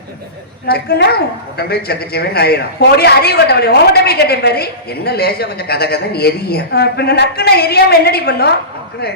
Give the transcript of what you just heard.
நக்குனா? உடம்பே செக்கச்சேவேன்னு ஆயிரும். போடி அறிவு கொட்டவளே, உன்கிட்ட போய் கேட்டேன் பாரு. என்ன லேசா கொஞ்சம் கதை கதைன்னு எரியும். பின்ன நக்குனா எரியாம என்னடி பண்ணும்? நக்குனா.